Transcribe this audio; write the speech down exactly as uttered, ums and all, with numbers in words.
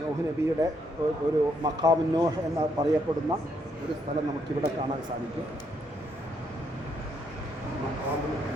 നൂഹ് നബിയുടെ ഒരു മഖാമുൻ നൂഹ് എന്ന് പറയപ്പെടുന്ന ഒരു സ്ഥലം നമുക്കിവിടെ കാണാൻ സാധിക്കും.